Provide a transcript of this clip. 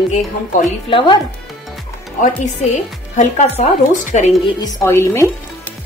हम कॉलीफ्लावर और इसे हल्का सा रोस्ट करेंगे इस ऑयल में।